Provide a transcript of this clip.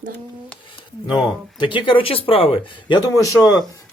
Ну, такі, коротше, справи. Я думаю, що.